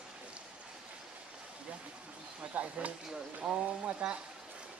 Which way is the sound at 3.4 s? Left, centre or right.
Right.